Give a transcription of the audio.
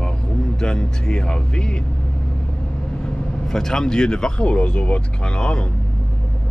Warum dann THW? Vielleicht haben die hier eine Wache oder sowas, keine Ahnung.